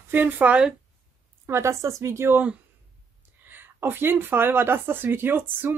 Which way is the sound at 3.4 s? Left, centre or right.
Right.